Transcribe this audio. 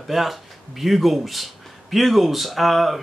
About bugles. Bugles are